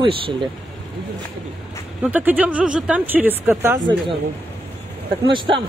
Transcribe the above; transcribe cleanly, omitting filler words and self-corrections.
Слышали. Ну так идем же уже там через кота зайдем. Так мы ж там.